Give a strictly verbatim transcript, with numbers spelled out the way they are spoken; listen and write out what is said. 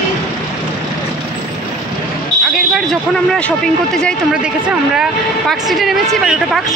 আগেরবার যখন আমরা শপিং করতে যাই, তোমরা দেখেছো আমরা পার্ক স্ট্রিটে নেমেছি, এবার ওটা পার্ক।